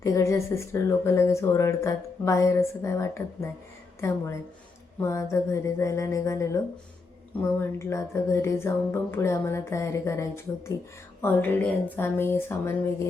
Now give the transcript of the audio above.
तिकडच्या सिस्टर लोक लगेच ओरडतात, बाहेर असं काय वाटत नाही. त्यामुळे मग आता घरी जायला निघालेलो. मग म्हटलं आता घरी जाऊन पण पुढे आम्हाला तयारी करायची होती. ऑलरेडी यांचं आम्ही सामान वगैरे.